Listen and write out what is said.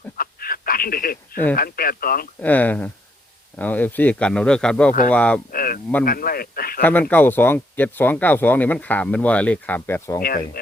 กันเด้ เออ กัน82 เออเอา FC กันเอาเด้อครับว่าเพราะว่า เออ มัน กันไว้ ถ้ามัน92 72 92นี่มันขามมันว่าเลขขาม82ไป แม่น